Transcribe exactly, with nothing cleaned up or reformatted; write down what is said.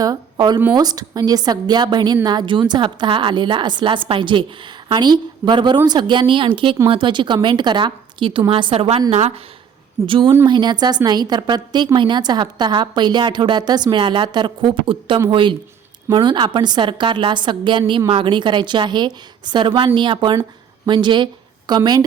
Almost म्हणजे सगळ्या बहिणींना जूनचा हप्ता हा आलेला असलाच पाहिजे. आणि भरभरून सगळ्यांनी आणखी एक महत्त्वाची कमेंट करा की तुम्हा सर्वांना जून महिन्याचाच नाही तर प्रत्येक महिन्याचा हप्ता हा पहिल्या आठवड्यातच मिळाला तर खूप उत्तम होईल. म्हणून आपण सरकारला सगळ्यांनी मागणी करायची आहे. सर्वांनी आपण म्हणजे कमेंट.